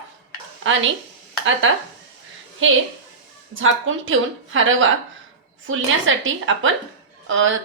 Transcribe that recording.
आणि आता हे झाकून ठेवून हा रवा फुलण्यासाठी आपण.